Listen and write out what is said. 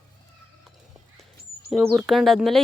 ಇವಾಗ ಹುರ್ಕೊಂಡಾದ್ಮೇಲೆ.